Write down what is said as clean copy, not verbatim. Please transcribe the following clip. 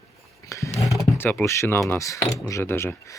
Ця площина у нас вже даже.